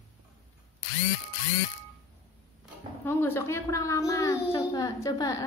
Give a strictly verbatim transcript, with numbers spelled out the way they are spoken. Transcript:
Oh, gosoknya kurang lama. Coba, coba.